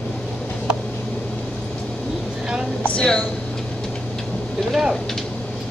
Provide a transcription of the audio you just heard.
So. Get it out.